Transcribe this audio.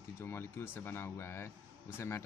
जो मॉलिक्यूल से बना हुआ है उसे मैटर।